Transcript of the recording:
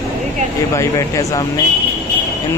ये भाई बैठे हैं सामने। इन।